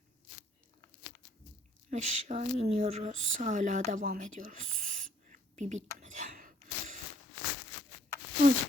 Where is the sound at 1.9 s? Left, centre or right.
Right.